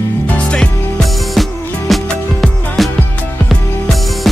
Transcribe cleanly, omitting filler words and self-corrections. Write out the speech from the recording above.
Stay.